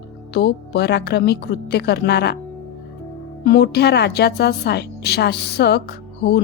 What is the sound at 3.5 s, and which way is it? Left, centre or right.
Speech, left.